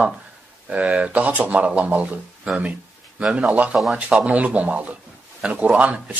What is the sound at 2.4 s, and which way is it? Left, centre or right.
Speech, centre.